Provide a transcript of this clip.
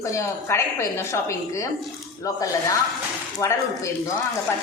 கொஞ்சம் கடைக்கு போயிருந்தோம் ஷாப்பிங்க்கு. லோக்கலில் தான் வடலூர் போயிருந்தோம். அங்கே.